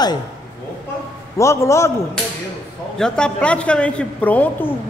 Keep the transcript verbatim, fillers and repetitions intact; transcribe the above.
Opa! Logo, logo? Já tá praticamente pronto.